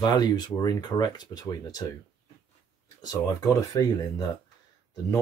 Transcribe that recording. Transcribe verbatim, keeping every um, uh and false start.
Values were incorrect between the two. So I've got a feeling that the